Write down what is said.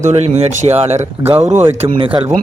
தொழில் முயற்சியாளர் கௌரவிக்கும் நிகழ்வும்.